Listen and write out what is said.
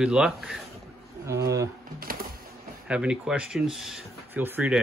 Good luck. Have any questions, feel free to